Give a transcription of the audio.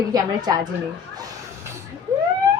Camera চার্জই নেই।